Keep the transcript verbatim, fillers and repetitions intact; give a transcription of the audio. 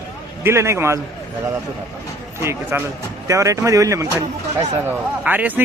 दिले नाही का माझं? त्याला जातो ना. ठीक आहे, चालेल. त्या रेटमध्ये होईल ना पण खाली? काय सांगावं? R S.